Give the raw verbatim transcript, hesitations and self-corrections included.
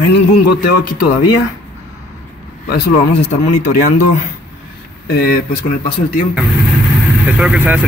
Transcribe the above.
No hay ningún goteo aquí todavía. Eso lo vamos a estar monitoreando eh, pues con el paso del tiempo. Espero que les haya servido.